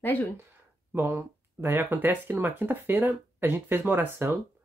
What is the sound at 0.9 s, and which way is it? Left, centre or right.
Speech, right.